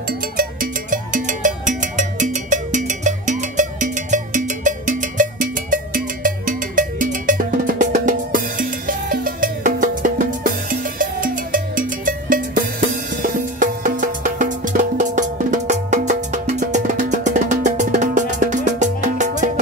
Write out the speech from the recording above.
(no speech)